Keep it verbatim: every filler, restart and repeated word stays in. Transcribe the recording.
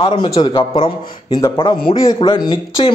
ஆரம்பித்ததுக்கப்புறம் இந்த படம் முடியறதுக்குள்ள நிச்சயம்.